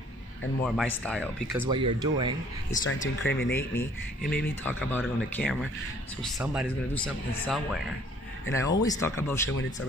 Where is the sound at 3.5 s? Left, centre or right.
Centre.